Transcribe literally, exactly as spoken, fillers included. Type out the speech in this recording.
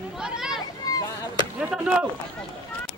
Yes or no?